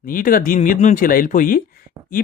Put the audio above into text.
నీట్గా దీని మీద నుంచి ఇలా వెళ్ళిపోయి ఈ